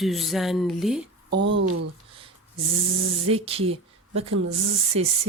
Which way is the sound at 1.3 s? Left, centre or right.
Right.